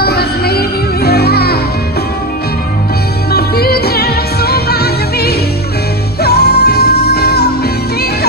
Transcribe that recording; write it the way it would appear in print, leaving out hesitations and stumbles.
Has made me realize my future looks so bright to me. Oh,